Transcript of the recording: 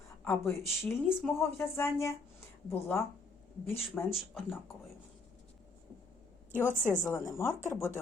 Аби щільність мого в'язання була більш-менш однаковою. І оцей зелений маркер буде.